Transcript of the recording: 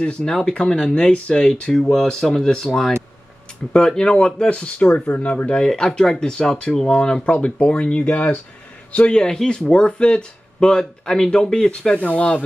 Is now becoming a naysay to some of this line. But you know what? That's a story for another day. I've dragged this out too long. I'm probably boring you guys. So yeah, he's worth it. But, I mean, don't be expecting a lot of